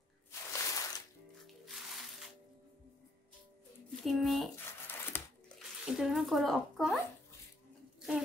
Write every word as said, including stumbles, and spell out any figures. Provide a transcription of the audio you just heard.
ඉතින් මේ ඉතුරු වුණ කොළ ඔක්කොම මේ.